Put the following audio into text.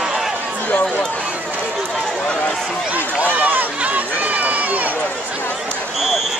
E-R what? R-I-C-G. R-I-G.